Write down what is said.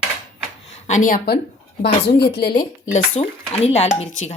आणि आपण भाजून घेतलेले लसूण आणि लाल मिरची घालू.